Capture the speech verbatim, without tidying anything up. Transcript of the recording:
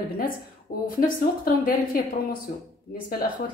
البنات، وفي نفس الوقت راهم دايرين فيه promotion بالنسبة للاخوات.